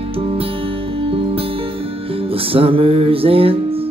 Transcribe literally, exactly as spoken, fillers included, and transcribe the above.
The summer's ends.